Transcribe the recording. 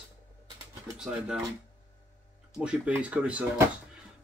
Upside down. Mushy peas, curry sauce.